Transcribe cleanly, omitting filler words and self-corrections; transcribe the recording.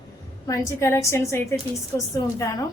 మంచి కలెక్షన్స్ అయితే తీసుకొస్తూ ఉంటాను.